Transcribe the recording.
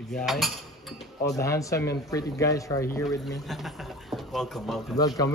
Guys, all the handsome and pretty guys are here with me. Welcome, welcome. Welcome.